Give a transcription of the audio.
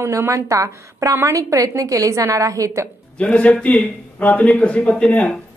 न मानता प्रामाणिक प्रयत्न केले जाणार आहेत. जनशक्ती प्राथमिक कृषी पत्तीने.